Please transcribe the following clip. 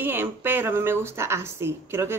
Bien, pero a mí me gusta así. Creo que